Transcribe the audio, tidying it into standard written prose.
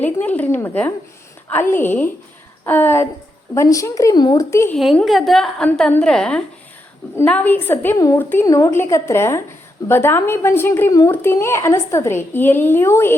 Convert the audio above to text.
ಹೇಳಿದ್ನಲ್ರಿ ನಿಮಗೆ, ಅಲ್ಲಿ ಬನಶಂಕರಿ ಮೂರ್ತಿ ಹೆಂಗದ ಅಂತಂದ್ರೆ, ನಾವೀಗ ಸದ್ಯ ಮೂರ್ತಿ ನೋಡ್ಲಿಕ್ಕತ್ರ ಬದಾಮಿ ಬನಶಂಕರಿ ಮೂರ್ತಿನೇ ಅನಿಸ್ತದ್ರಿ. ಎಲ್ಲಿಯೂ.